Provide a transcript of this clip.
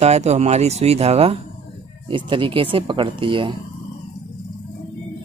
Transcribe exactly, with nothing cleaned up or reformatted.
है तो हमारी सुई धागा इस तरीके से पकड़ती है।